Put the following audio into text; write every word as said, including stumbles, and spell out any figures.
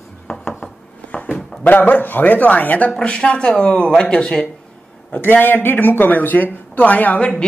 બરાબર? હવે તો અહીંયા તો પ્રશ્નાર્થ વાક્ય છે, એટલે અહીંયા ડીડ મૂકવામાં આવ્યું છે, તો અહીંયા હવે.